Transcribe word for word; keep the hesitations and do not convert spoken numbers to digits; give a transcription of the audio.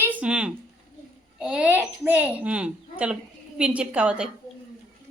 હમ. એક, બે. હમ, ચલો, પિન ચિપકાવો તઈ.